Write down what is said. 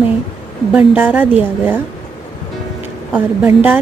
में भंडारा दिया गया और भंडारे।